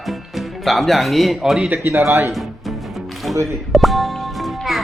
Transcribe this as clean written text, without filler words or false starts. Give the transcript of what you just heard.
สามอย่างนี้ออดี้จะกินอะไร พูดด้วยสิ